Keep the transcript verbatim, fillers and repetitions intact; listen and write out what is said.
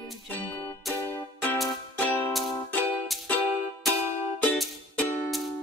Jungle.